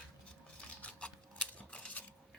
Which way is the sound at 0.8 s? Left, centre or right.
Centre.